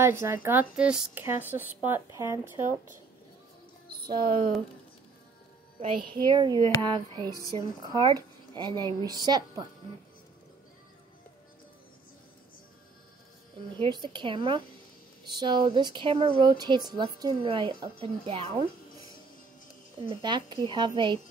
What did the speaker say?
Guys, I got this CasaSpot pan tilt. So right here you have a SIM card and a reset button. And here's the camera. So this camera rotates left and right, up and down. In the back you have a